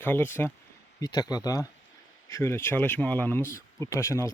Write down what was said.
Kalırsa bir takla daha şöyle çalışma alanımız bu taşın altı.